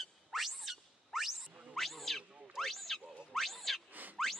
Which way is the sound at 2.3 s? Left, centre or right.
Right.